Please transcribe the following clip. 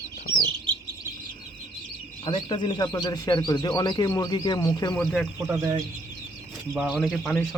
আরেকটা জিনিস আপনাদের শেয়ার করে দিই, অনেকে মুরগিকে মুখের মধ্যে এক ফোঁটা দেয় বা অনেকে পানির।